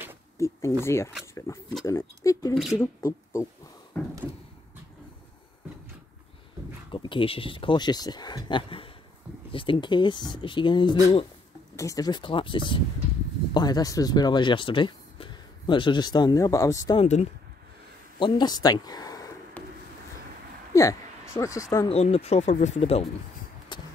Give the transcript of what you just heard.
Get things here. Just put my feet on it. Got to be cautious. Just in case, if you guys know, in case the roof collapses. Bye, this was where I was yesterday. Literally just standing there, but I was standing on this thing. Yeah, so let's just stand on the proper roof of the building.